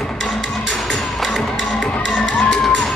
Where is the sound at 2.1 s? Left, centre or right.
Centre.